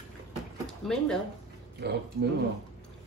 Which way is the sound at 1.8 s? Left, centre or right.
Right.